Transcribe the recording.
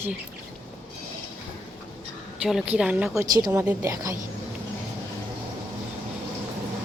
চলো কি রান্না করছি তোমাদের দেখাই।